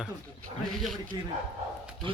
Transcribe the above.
Video ಮಾಡಿ clean.